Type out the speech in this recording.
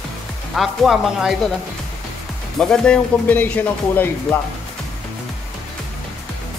Aqua mga idol ha. Maganda yung combination ng kulay black.